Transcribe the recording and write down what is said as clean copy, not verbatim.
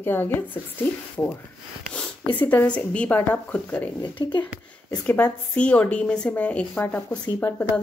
क्या आ गया 64। इसी तरह से बी पार्ट आप खुद करेंगे, ठीक है। इसके बाद सी और डी में से मैं एक पार्ट आपको सी पार्ट बता।